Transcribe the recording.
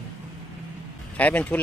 ใช้เป็นชุด